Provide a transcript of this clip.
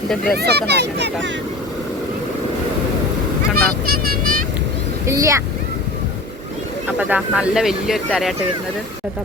എന്റെ ഡ്രസ്സൊക്കെ നല്ല കേട്ടോ. കണ്ടോ? ഇല്ല. അപ്പം അതാ നല്ല വലിയൊരു തിരയായിട്ട് വരുന്നത്.